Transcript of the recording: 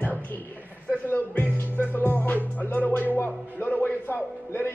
Sexy little bitch, sexy little hoe. I love the way you walk, love the way you talk. Let it.